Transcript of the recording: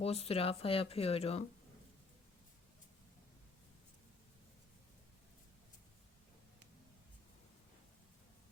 Boş zürafa yapıyorum.